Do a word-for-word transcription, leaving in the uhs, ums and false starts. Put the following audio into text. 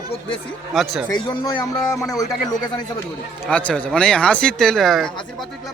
বেশি। আচ্ছা। সেই জন্যই আমরা মানে ওইটাকে লোকেশন হিসেবে ধরি। আচ্ছা আচ্ছা, মানে এই হাসির তেল আহ, হাসির পাত্রী ক্লাব।